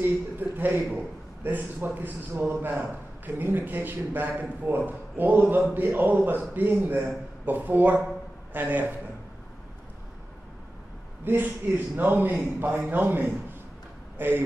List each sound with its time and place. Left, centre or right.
0.0 s a man's voice: right
11.2 s a man's voice: right